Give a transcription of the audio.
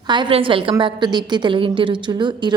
Hi friends, welcome back to Deepti తెలుగింటి రుచులు.